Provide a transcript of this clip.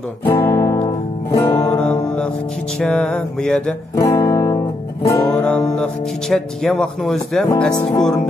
Boranlıq kecha bu yerda boranlıq kecha degan vaqtning o'zida asli ko'rindi.